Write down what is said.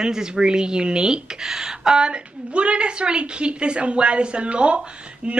Is really unique. Would I necessarily keep this and wear this a lot? No.